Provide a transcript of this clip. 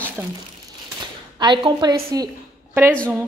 Bastante. Aí comprei esse presunto.